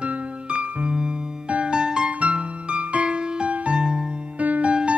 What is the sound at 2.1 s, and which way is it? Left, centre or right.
Music, right.